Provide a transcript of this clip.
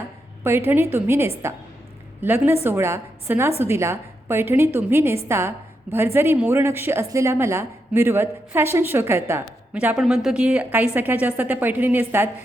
पैठणी तुम्ही नेसता. लग्न सोहळा सणासुदीला पैठणी तुम्ही नेसता, भरजरी मोरनक्षी असलेल्या मला मिरवत फॅशन शो करता. म्हणजे आपण म्हणतो की काही सख्या ज्या असतात त्या पैठणी नेसतात.